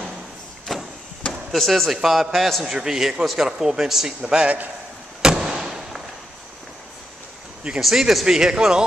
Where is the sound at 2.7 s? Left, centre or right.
Centre.